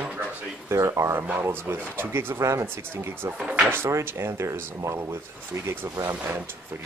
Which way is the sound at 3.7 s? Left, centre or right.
Right.